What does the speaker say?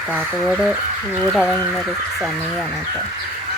കാക്കകളോട് കൂടണയുന്നൊരു സമയമാണ് കേട്ടോ.